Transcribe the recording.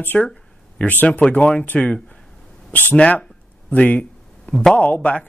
You're simply going to snap the ball back.